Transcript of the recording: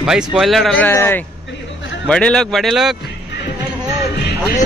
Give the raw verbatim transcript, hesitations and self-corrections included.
भाई स्पॉइलर डल रहा है. बड़े लोग, बड़े लोग.